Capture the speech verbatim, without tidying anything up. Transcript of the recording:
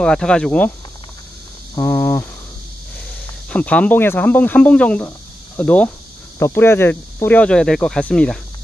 것 같아 가지고 어, 한 반봉에서 한 봉, 한 봉 정도 더 뿌려줘, 뿌려줘야 될 것 같습니다.